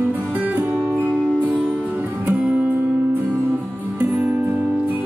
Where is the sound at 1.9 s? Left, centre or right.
Right.